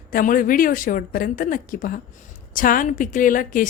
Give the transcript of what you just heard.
त्यामुळे व्हिडिओ शेवटपर्यंत नक्की पहा. छान पिकलेला.